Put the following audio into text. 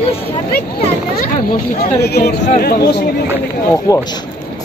Oqbosh.